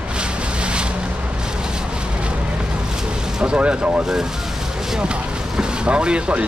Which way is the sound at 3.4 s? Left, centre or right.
Right.